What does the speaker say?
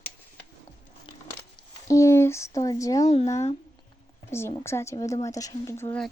І 100 дел на зиму. Кстати, ви думаєте, що тут лежать?